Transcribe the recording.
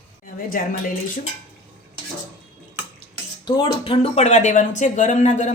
હવે જારમાં લઈ લઈશું. થોડુંક ઠંડુ પડવા દેવાનું છે, ગરમના ગરમ.